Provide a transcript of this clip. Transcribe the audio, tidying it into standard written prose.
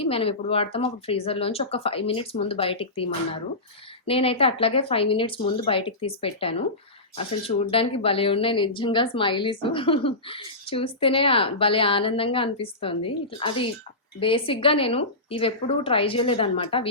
మనం ఎప్పుడు వాడతామో అప్పుడు ఫ్రీజర్లోంచి ఒక 5 మినిట్స్ ముందు బయటికి తీయమన్నారు. నేనైతే అట్లాగే 5 మినిట్స్ ముందు బయటికి తీసి పెట్టాను. అసలు చూడ్డానికి భలే ఉన్నాయి నిజంగా స్మైలీస్. చూస్తేనే భలే ఆనందంగా అనిపిస్తుంది. అది బేసిక్గా నేను ఇవి ఎప్పుడూ ట్రై చేయలేదన్నమాట.